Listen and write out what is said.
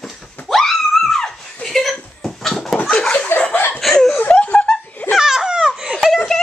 Are you okay?